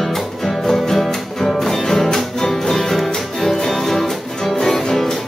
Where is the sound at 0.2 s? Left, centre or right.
Centre.